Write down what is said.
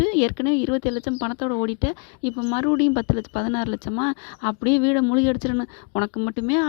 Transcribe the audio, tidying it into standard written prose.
ஏற்கனவே 27 லட்சம் பணத்தோட ஓடிட்டு இப்போ மறுபடியும் 10 லட்சம் 16 லட்சமா அப்படியே வீடை மூழ்கி அடிச்சிடணும். உனக்கு மட்டுமே.